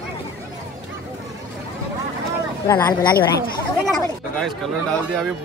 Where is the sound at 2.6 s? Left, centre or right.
Centre.